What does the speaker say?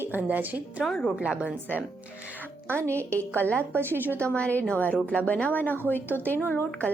અંદાજિત 3 રોટલા બનશે. અને 1 કલાક પછી જો તમારે નવા રોટલા બનાવવાના હોય તો તેનો લોટ કલાક.